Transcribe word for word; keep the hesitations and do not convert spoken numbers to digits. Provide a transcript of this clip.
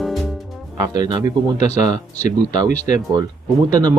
After namin pumunta sa Cebu Taoist Temple, pumunta naman